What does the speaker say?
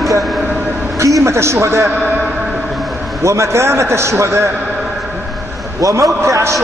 قيمة الشهداء ومكانة الشهداء وموقع.